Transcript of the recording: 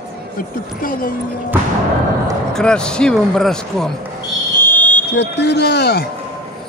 Өттүктэ да Красивым броском. 4.